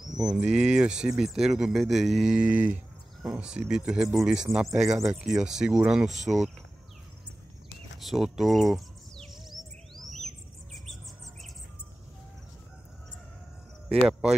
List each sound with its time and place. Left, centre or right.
0.0 s speech: centre
2.3 s speech: centre
8.0 s speech: centre
9.3 s music: centre